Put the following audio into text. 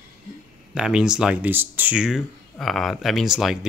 That means like these two, that means like